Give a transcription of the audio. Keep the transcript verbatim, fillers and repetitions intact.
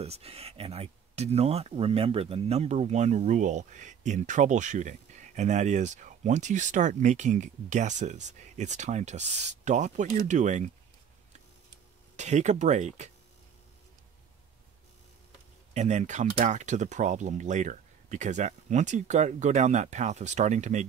And I did not remember the number one rule in troubleshooting, and that is once you start making guesses, it's time to stop what you're doing, take a break, and then come back to the problem later. Because that, once you go down that path of starting to make